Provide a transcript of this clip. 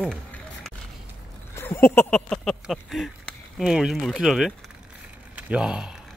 요즘 뭐 이렇게 잘해? 야.